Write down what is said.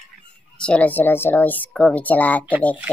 चलो चलो चलो इसको भी चला के देखते।